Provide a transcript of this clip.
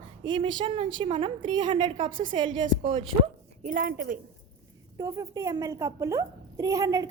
ఈ మిషన్ నుంచి మనం 300 కప్స్ సేల్ చేసుకోవచ్చు. ఇలాంటివి 250 ml కప్పులు 300.